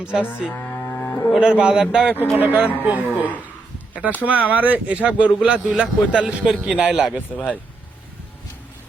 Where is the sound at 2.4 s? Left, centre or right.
Right.